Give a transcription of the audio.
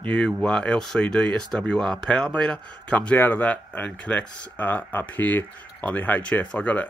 New LCDSWR power meter comes out of that and connects up here on the HF. I got